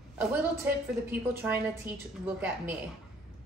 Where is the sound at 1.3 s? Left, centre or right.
Centre.